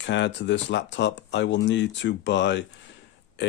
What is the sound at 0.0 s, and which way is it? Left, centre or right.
Speech, left.